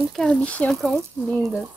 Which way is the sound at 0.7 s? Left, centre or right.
Centre.